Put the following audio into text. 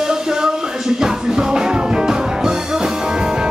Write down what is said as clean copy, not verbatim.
Little girl, man, she got you going on the ground.